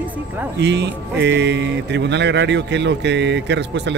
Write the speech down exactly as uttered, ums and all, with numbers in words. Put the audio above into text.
Sí, claro. Y eh, Tribunal Agrario, ¿qué es lo que, qué respuesta le